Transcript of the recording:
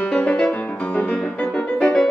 (no speech)